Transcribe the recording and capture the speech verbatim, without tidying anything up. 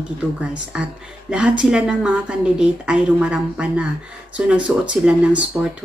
Guys. At lahat sila ng mga candidate ay rumarampa na. So nagsuot sila ng sport.